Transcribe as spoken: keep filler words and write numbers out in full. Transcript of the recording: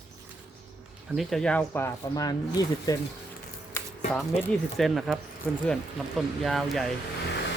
อันนี้จะยาวกว่าประมาณ ยี่สิบ เซน สามเมตรยี่สิบ เซนนะครับ เพื่อนๆลำต้นยาวใหญ่